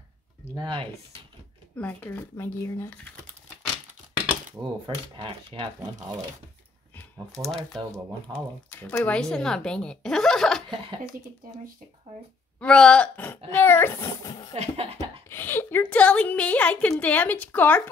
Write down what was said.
Nice. Magearna. Ooh, first pack. She has one holo. No full art though, but one holo. Wait, why you said not bang it? Because you could damage the card. Bruh, nurse! You're telling me I can damage cardboard?